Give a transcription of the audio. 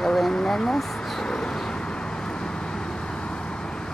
Ministry.